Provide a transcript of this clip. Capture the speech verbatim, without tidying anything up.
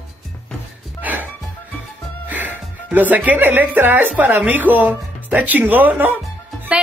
Lo saqué en Elektra, es para mi hijo. Está chingón, ¿no?